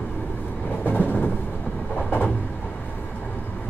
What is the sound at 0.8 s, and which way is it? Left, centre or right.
Train, left.